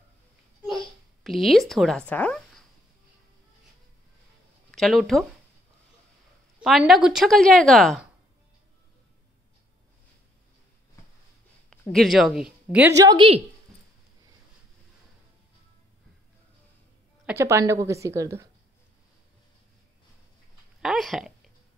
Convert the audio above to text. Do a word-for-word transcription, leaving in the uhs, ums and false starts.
Please थोड़ा सा। चलो उठो, पांडा गुच्छा कल जाएगा, गिर जाओगी, गिर जाओगी। अच्छा पांडा को किसी कर दो। आय हाय।